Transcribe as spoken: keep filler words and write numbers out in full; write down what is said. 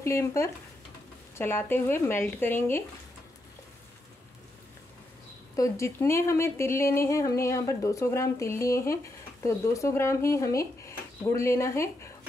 Flame पर चलाते हुए मेल्ट करेंगे। तो जितने हमें तिल लेने हैं, हमने यहाँ पर दो सौ ग्राम तिल लिए हैं, तो दो सौ ग्राम ही हमें गुड़ लेना है।